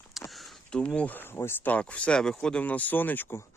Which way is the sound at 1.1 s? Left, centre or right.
Left.